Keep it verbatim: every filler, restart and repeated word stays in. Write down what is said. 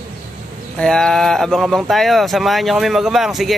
Kaya abang-abang tayo, samahan nyo kami magabang. Sige.